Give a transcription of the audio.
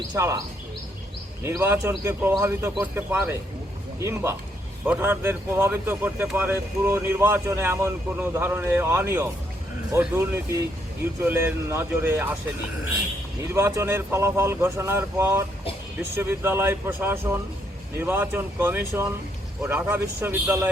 ছাড়া নির্বাচনকে প্রভাবিত করতে পারে কিংবা ভোটারদের প্রভাবিত করতে পারে পুরো নির্বাচনে এমন কোনো ধরনের অনিয়ম ও দুর্নীতি ইউটলের নজরে আসেনি। নির্বাচনের ফলাফল ঘোষণার পর বিশ্ববিদ্যালয় প্রশাসন, নির্বাচন কমিশন ও ঢাকা বিশ্ববিদ্যালয়।